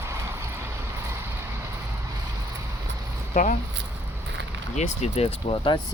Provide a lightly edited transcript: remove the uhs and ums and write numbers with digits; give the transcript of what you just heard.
Та є сліди експлуатації.